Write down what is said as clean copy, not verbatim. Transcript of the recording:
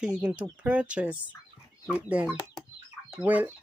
Pegan to purchase with them. Well,